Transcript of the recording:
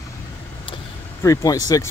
3.6